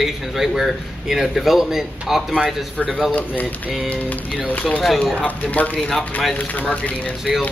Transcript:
Right, where, you know, development optimizes for development, and, you know, so and so marketing optimizes for marketing, and sales.